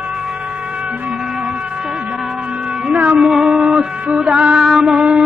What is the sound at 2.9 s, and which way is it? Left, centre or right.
Music, right.